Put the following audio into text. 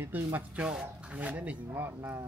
Từ mặt chậu lên đến đỉnh ngọn là.